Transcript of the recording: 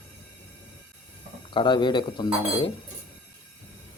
కడాయి వేడెక్కుతుందండి.